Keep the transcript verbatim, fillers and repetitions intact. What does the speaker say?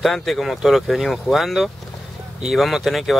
Como todos los que venimos jugando, y vamos a tener que